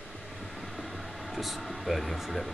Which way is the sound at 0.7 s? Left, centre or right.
Centre.